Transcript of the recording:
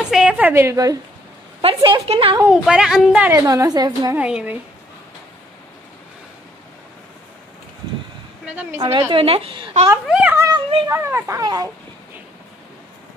Safe है बिल्कुल, पर सेफ के ना हो ऊपर है, अंदर है दोनों सेफ में कहीं भी। मैं तो अम्मी से अगर तूने आप भी और अम्मी को बताया है।